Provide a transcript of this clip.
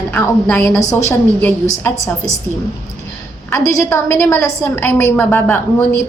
Ang ugnayan ng social media use at self-esteem. Ang digital minimalism ay may mababa ngunit